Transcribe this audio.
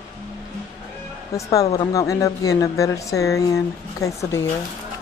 That's probably what I'm going to end up getting, a vegetarian quesadilla.